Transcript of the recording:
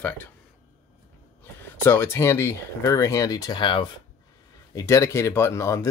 Effect. So it's handy, very, very handy to have a dedicated button on this.